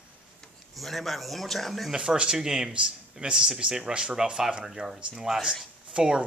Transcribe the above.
Run that by one more time now. In the first two games, Mississippi State rushed for about 500 yards. In the last 4